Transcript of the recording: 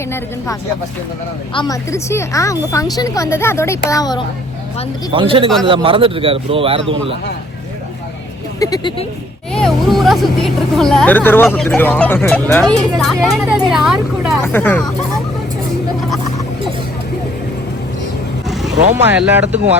என்ன இருக்குன்னு பார்க்கலாம். ஆமா, திருச்சி. உங்க ஃபங்க்ஷனுக்கு வந்தது, அதோட இப்பதான் வரும். வந்துட்டு ஃபங்க்ஷனுக்கு வந்து மறந்துட்டு இருக்காரு ப்ரோ, வேற எதுவும் இல்ல. ஏ, ஊர் ஊரா சுத்திட்டு இருக்கோம்ல. தெரு தெருவா சுத்தி இருக்கிறோம் இல்ல? சேர்ந்தது யாரு கூட? ரோமா எல்லா இடத்துக்கும்.